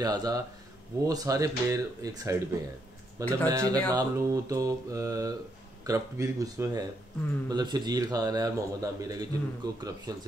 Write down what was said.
लिहाजा वो सारे प्लेयर एक साइड पे हैं। मतलब मैं अगर नाम लूँ तो करप्ट भी उसमें है, मतलब शर्जील खान है और मोहम्मद आमिर है कि जिनको करप्शन से।